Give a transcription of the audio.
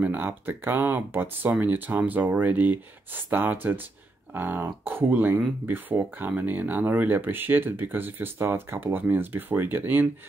Up the car, but so many times already started cooling before coming in, and I really appreciate it, because if you start a couple of minutes before you get in,